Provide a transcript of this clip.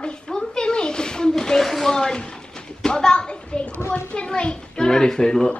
This one, Finley, this one's a big one. What about this big one, Finley? You ready, Finn? Look.